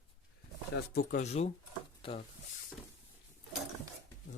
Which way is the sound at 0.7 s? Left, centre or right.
Left.